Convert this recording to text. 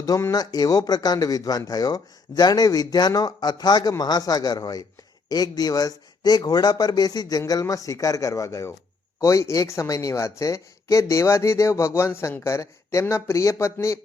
સુધુમ્ન એવો પ્રકાંડ વિદ્વાન થયો જાણે વિદ્યાનો અથાગ મહાસાગર હોય. એક દિવસ તે ઘોડા પર બેસી જંગલમાં શિકાર કરવા ગયો. કોઈ એક સમયની વાત છે કે દેવાધિદેવ ભગવાન શંકર તેમના પ્રિય પત્ની.